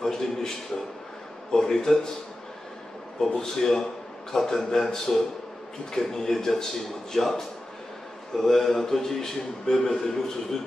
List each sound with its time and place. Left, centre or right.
0.0 s a sound: centre
1.5 s speech: centre
3.2 s a man's voice: centre